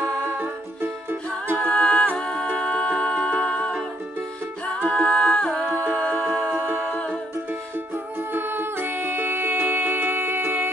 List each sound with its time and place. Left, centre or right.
1.7 s music: centre
6.9 s music: centre
8.3 s music: right